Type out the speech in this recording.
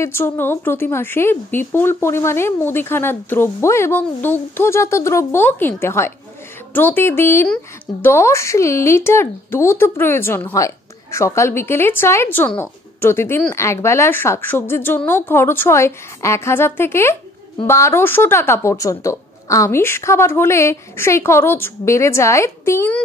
জন্য প্রতি মাসে বিপুল পরিমাণে মুদিখানার দ্রব্য এবং দুগ্ধজাত দ্রব্য কিনতে হয়। প্রতিদিন 10 লিটার দুধ প্রয়োজন হয় সকাল বিকেলে চায়ের জন্য। প্রতিদিন একবেলা শাকসবজির জন্য খরচ হয় 1000 থেকে 1200 টাকা পর্যন্ত। আমিষ খাবার হলে সেই খরচ বেড়ে যায় 3।